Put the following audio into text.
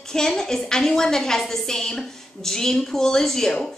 Kin is anyone that has the same gene pool as you.